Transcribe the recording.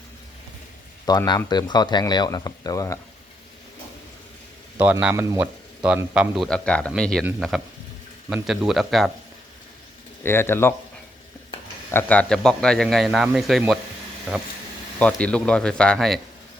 ตอนน้ำเติมเข้าแท้งแล้วนะครับ แต่ว่า ตอนน้ำมันหมด ตอนปั๊มดูดอากาศไม่เห็นนะครับ มันจะดูดอากาศ แอร์จะล็อก อากาศจะบล็อกได้ยังไงน้ำไม่เคยหมดนะครับ พอติดลูกลอยไฟฟ้าให้